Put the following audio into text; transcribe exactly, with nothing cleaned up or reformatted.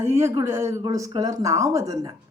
ಅಸಹ್ಯಗೊಳಿಸ್ಕೊಳ್ಳೋರು ನಾವು ಅದನ್ನು.